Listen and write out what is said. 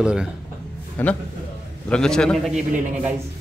Colour है, है ना? रंग अच्छा है ना? तक ये भी ले लेंगे गाइस।